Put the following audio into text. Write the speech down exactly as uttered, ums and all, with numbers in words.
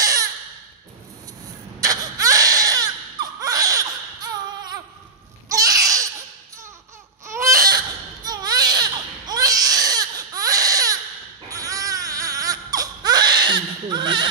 Mukuru.